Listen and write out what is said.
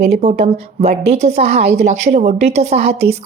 వెళ్ళిపోవటం, వడ్డీతో సహా 5 లక్షలు వడ్డీతో సహా.